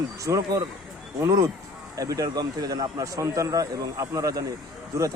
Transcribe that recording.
জোর কর অনুরোধ, অ্যাভিটার গম থেকে যেন আপনার সন্তানরা এবং আপনারা জানে দূরে।